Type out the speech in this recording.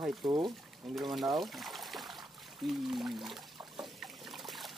Itu yang di Mandau.